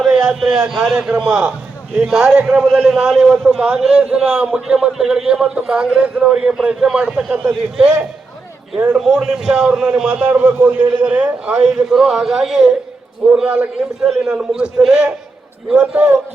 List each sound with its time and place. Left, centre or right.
0.0 s a man's voice: centre
10.2 s a man's voice: right